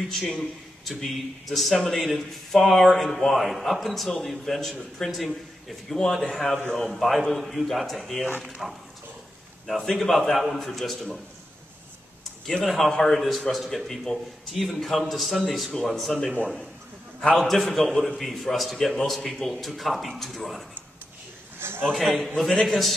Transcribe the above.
Preaching to be disseminated far and wide. Up until the invention of printing, if you wanted to have your own Bible, you got to hand copy it. Now think about that one for just a moment. Given how hard it is for us to get people to even come to Sunday school on Sunday morning, how difficult would it be for us to get most people to copy Deuteronomy? Okay, Leviticus,